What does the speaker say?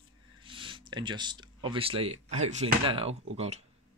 And just, obviously, hopefully now, oh god.